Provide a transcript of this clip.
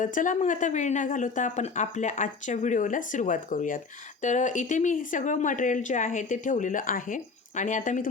चला मग आता वेळ न घालवता आपण आपल्या आजच्या व्हिडिओला सुरुवात करूयात. तर इथे मी हे सगळं मटेरियल जे आहे ते ठेवलेलं आहे आणि आता मी.